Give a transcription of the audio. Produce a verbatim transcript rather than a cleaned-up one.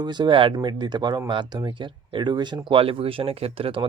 হিসেবে অ্যাডমিট দিতে পারো মাধ্যমিকের। এডুকেশন কোয়ালিফিকেশনের ক্ষেত্রে তোমাদের।